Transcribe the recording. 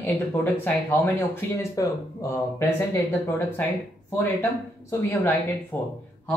At the product side, how many oxygen is present at the product side? 4 atom. So we have write at 4. How